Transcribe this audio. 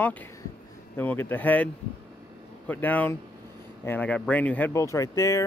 Then we'll get the head put down, and I got brand new head bolts right there.